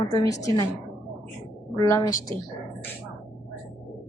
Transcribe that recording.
মতো মিষ্টি নাই, গোল্লা মিষ্টি।